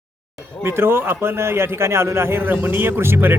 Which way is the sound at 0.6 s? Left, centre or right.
Right.